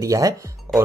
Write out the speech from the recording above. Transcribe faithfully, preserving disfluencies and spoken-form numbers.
दिया है और।